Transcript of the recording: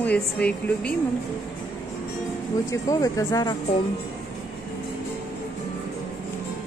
Из своих любимых бутиков это Zara Home.